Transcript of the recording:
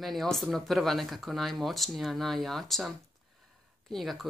Meni je osobno prva nekako najmoćnija, najjača. Knjiga koju